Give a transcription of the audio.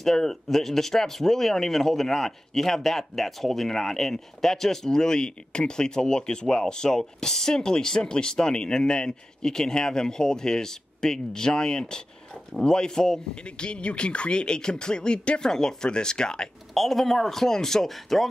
The straps really aren't even holding it on. You have that that's holding it on, and that just really completes a look as well. So simply, simply stunning. And then you can have him hold his big giant rifle. And again, you can create a completely different look for this guy. All of them are clones, so they're all